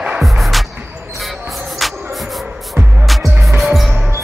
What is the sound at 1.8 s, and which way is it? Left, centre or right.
Music, centre.